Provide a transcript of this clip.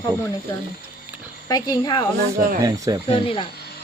ข้อมูลในเครื่อง ไปกินข้าวเอามา แซ่บแห้งแซ่บแห้ง เครื่องนี่ล่ะ